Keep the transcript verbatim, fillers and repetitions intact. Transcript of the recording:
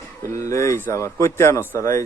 Lay's আবার কইতে আনস তারা।